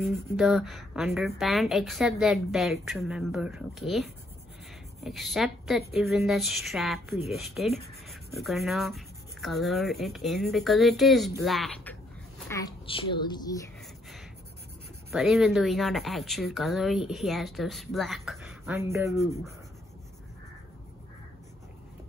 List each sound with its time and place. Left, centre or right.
0.0 s a child's voice: centre
15.0 s speech: centre